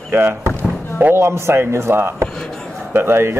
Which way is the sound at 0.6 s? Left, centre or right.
Right.